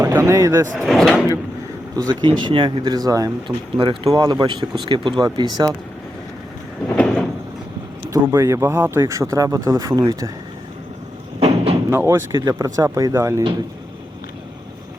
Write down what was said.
Паркани йде в землю, до закінчення відрізаємо. Там нарихтували, бачите, куски по 2,50. Труби є багато, якщо треба, телефонуйте. На оськи для прицепа ідеально йдуть.